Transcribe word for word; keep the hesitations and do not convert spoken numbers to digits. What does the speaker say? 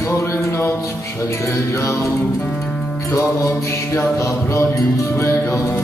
Chorym noc przesiedział, kto od świata bronił złego.